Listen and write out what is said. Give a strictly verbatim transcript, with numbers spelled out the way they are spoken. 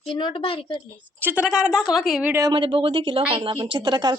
ही note भारी करली. चित्रकार दाखवा की व्हिडिओ मध्ये, बघू दे की लोकांना आपण चित्रकार.